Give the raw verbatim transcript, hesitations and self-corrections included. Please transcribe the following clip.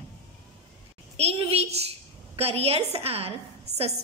In which carriers are.